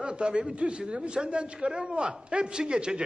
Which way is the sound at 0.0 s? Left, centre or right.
Right.